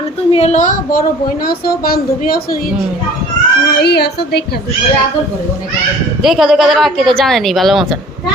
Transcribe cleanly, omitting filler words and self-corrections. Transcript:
তুমি হলো বড় বোন আছো, বান্ধবী আছো, ই আছো, দেখা দেখা। দেখা দেখা রাখি তো জানেনি ভালো মতন।